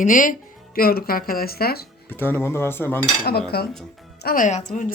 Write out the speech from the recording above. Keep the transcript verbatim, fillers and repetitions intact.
Gördük arkadaşlar. Bir tane bana versene, ben de çok merak Al bakalım. ettim. Al hayatım önce.